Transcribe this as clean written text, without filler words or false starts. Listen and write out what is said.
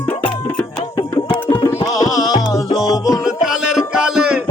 যৌবন কালের কালে।